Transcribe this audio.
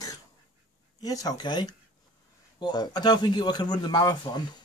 Yeah, it's okay. But I don't think it can run the marathon.